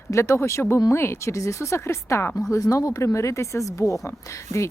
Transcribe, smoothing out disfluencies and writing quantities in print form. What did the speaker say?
Для того, щоб ми через Ісуса Христа могли знову примиритися з Богом. Дивіться.